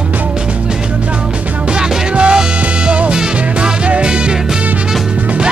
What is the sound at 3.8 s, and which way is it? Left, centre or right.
Music, right.